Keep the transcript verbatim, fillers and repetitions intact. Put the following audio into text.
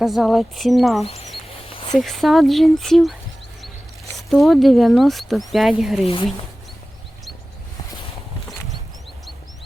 Казала, ціна цих саджанців сто дев'яносто п'ять гривень.